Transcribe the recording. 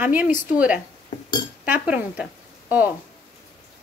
A minha mistura tá pronta, ó.